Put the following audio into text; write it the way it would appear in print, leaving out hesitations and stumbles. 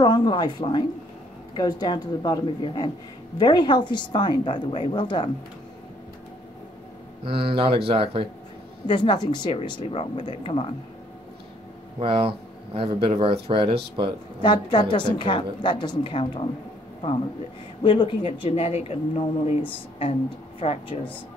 Strong lifeline. Goes down to the bottom of your hand. Very healthy spine, by the way. Well done. Not exactly. There's nothing seriously wrong with it. Come on. Well, I have a bit of arthritis, but that doesn't count. That doesn't count on Palmer. We're looking at genetic anomalies and fractures.